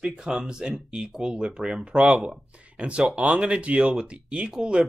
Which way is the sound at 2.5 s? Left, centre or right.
Right.